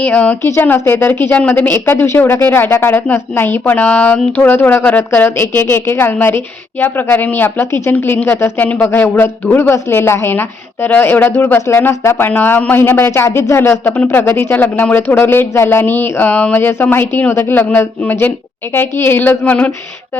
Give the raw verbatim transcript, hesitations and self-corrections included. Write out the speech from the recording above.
Kitchen असते, तर किचनमध्ये मी एका दिवशी एवढा काही राडा काढत नस नाही, पण अं, थोडं थोडं करत करत एक एक एक एक अलमारी या प्रकारे मी आपलं किचन क्लीन करत असते. आणि बघा, एवढं धूळ बसलेलं आहे ना, तर एवढा धूळ बसला नसता, पण अं, महिन्याभराच्या आधीच झालं असतं, पण प्रगतीच्या लग्नामुळे थोडं लेट झालं आणि अं, म्हणजे असं माहितीही नव्हतं की लग्न म्हणजे एकाएकी येईलच म्हणून. तर.